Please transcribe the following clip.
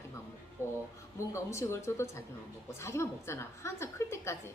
자기만 먹고 뭔가 음식을 줘도 자기만 먹고 자기만 먹잖아. 한참 클 때까지.